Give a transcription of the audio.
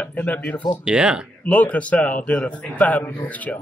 Isn't that beautiful? Yeah. LoCasale did a fabulous job.